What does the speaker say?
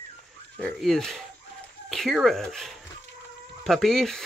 There is Kira's puppies.